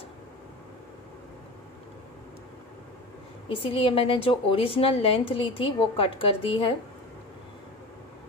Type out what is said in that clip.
इसीलिए मैंने जो ओरिजिनल लेंथ ली थी वो कट कर दी है।